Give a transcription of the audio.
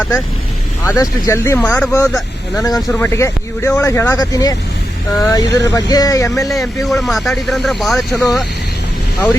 ಆದಷ್ಟು ಜಲ್ದಿ ಮಾಡ್ಬೋದು ನನಗನ್ಸುರ ಮಟ್ಟಿಗೆ. ಈ ವಿಡಿಯೋ ಒಳಗೆ ಹೇಳಾಕತ್ತೀನಿ. ಇದ್ರ ಬಗ್ಗೆ MLA MPಗಳು ಮಾತಾಡಿದ್ರಂದ್ರೆ ಭಾಳ ಚಲೋ ಅವ್ರಿಗೆ.